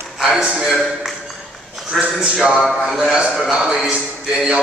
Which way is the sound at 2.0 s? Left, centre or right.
Right.